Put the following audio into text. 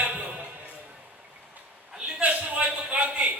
ಅಲ್ಲಿಂದ ಶುರುವಾಯಿತು ಕ್ರಾಂತಿ.